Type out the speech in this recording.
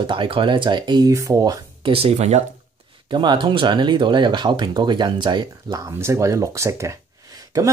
大概咧就係 A4 嘅1/4。咁啊，通常咧呢度咧有個考評局嘅印仔，藍色或者綠色嘅。咁咧。